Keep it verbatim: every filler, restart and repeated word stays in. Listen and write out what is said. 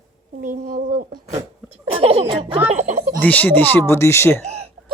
Benim oğlum. Dişi dişi bu dişi.